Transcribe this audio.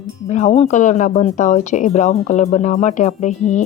Brown કલરના બનતા હોય છે. એ બ્રાઉન કલર બનાવવા માટે આપણે અહીં